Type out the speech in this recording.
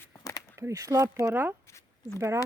Прийшла пора збирати.